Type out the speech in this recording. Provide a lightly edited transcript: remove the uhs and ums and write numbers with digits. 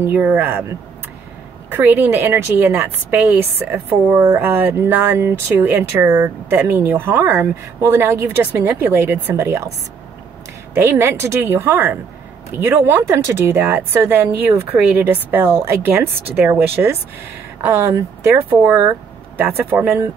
You're creating the energy in that space for none to enter that mean you harm. Well, now you've just manipulated somebody else. They meant to do you harm. You don't want them to do that. So then you have created a spell against their wishes. Therefore, that's a form